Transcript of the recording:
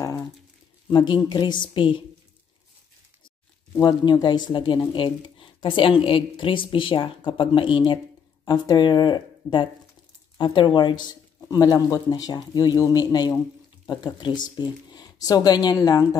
Maging crispy. Huwag nyo guys lagyan ng egg. Kasi ang egg, crispy siya kapag mainit. After that, afterwards, malambot na siya. Yuyumi na yung pagka-crispy. So, ganyan lang.